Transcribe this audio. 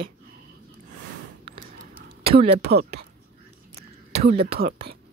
Tulipop. Tulipop.